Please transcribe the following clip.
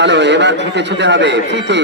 ভালো, এবার ফিতে ছুতে হবে, ফিতে।